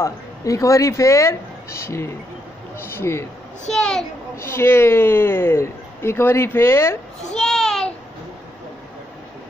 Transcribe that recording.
इक बारी फेर। शेर, शेर, शेर, शेर। इक बारी फेर। शेर।